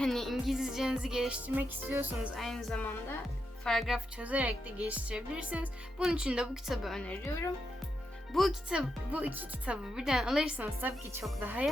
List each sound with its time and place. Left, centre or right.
0.0 s speech: centre